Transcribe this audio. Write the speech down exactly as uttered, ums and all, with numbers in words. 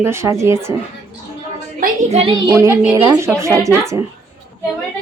সাজিয়েছে, দিদির বোনের মেয়েরা সব সাজিয়েছে।